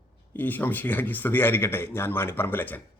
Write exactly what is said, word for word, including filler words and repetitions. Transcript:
ഈശോ മിശിഹായ്ക്ക് സ്തുതിയായിരിക്കട്ടെ. ഞാൻ മാണിപ്പറമ്പിലച്ചൻ.